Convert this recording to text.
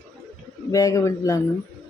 வேக விடலாங்க.